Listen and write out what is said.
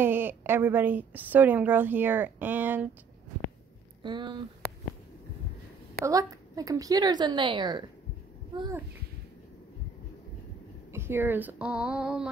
Hey everybody, Sodium Girl here, and oh look, my computer's in there. Look. Here is all my